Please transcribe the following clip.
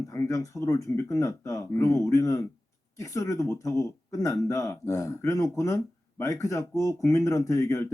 당장 쳐들어올 준비 끝났다. 그러면 우리는 끽소리도 못하고 끝난다. 네. 그래놓고는 마이크 잡고 국민들한테 얘기할 때.